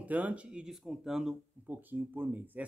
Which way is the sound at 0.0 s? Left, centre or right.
Right.